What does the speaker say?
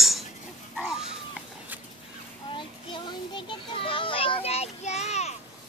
I'm going to get the ball.